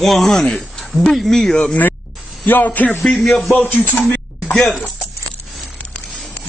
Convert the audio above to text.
100. Beat me up, nigga. Y'all can't beat me up, both you two niggas together.